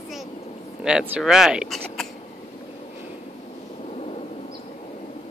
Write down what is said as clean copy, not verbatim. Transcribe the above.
That's right.